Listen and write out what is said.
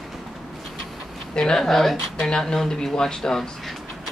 They're not known to be watchdogs.